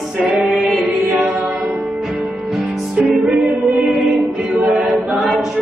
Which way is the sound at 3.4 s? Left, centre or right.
Centre.